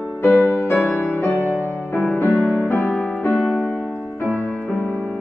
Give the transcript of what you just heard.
(no speech)